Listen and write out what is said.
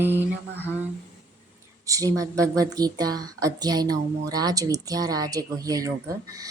નમઃ. શ્રીમદ ભગવદ્ ગીતા, અધ્યાય નવમો, રાજવિદ્યા રાજગુહ્ય યોગ.